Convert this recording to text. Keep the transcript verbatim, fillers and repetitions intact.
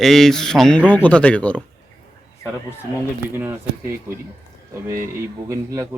এই সংগ্রহ কোথা থেকে করো? সারা পশ্চিমবঙ্গের বিভিন্ন নার্সারি থেকে করি, তবে এই বোগেনভিলা।